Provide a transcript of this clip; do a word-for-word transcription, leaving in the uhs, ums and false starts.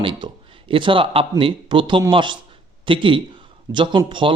এছাড়া আপনি প্রথম মাস থেকেই যখন ফল।